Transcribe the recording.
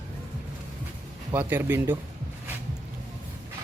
Water window.